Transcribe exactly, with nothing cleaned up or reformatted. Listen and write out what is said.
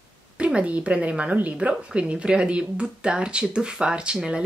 Prima di prendere in mano il libro, quindi prima di buttarci e tuffarci nella